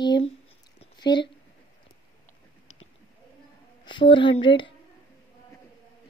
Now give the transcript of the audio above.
फिर 400।